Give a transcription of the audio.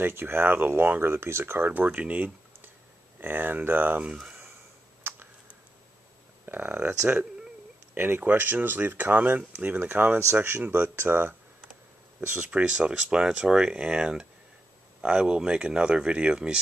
Snake you have, the longer the piece of cardboard you need. And that's it. Any questions, leave a comment, leave in the comment section, but this was pretty self-explanatory, and I will make another video of me